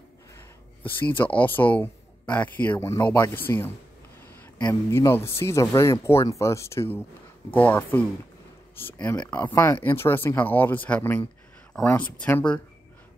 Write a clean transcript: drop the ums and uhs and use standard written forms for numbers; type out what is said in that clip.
The seeds are also back here where nobody can see them. And you know, the seeds are very important for us to grow our food. And I find it interesting how all this is happening around September.